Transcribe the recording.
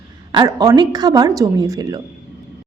আর অনেক খাবার জমিয়ে ফেলল।